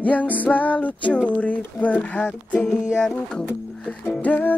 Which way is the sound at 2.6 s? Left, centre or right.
Centre.